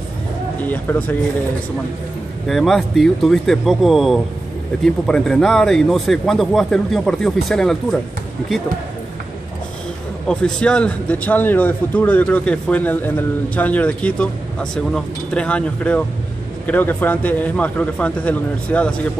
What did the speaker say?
Y espero seguir sumando. Y además tuviste poco tiempo para entrenar y no sé, ¿cuándo jugaste el último partido oficial en la altura, en Quito? Oficial de Challenger o de Futuro, yo creo que fue en el Challenger de Quito, hace unos 3 años creo. Creo que fue antes, es más, creo que fue antes de la universidad, así que.